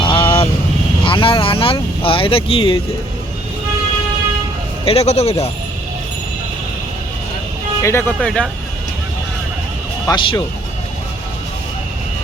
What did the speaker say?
আর আনার আনার এটা কি? এটা কত? এটা কত? এটা 500।